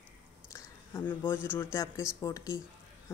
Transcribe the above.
हमें बहुत ज़रूरत है आपके सपोर्ट की।